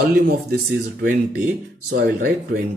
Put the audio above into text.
Volume of this is 20, so I will write 20.